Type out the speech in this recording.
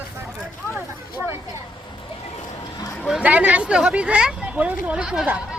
যাই না আসতে হবি যে। অনেক মজা।